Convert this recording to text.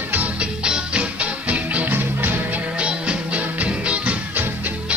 (no speech)